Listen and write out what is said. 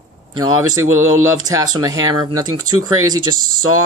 You know, obviously with a little love taps from a hammer, nothing too crazy, just soft.